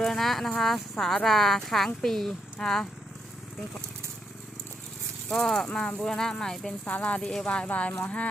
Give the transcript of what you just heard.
รณะนะคะศาลาค้างปีนะคะ ก็มาบูรณะใหม่เป็นศาลา DIY by ม.